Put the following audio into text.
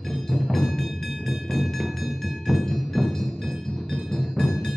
(no speech)